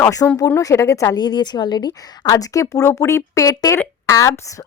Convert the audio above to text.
অসম্পূর্ণ, সেটাকে চালিয়ে দিয়েছি অলরেডি। আজকে পুরোপুরি পেটের অ্যাবস।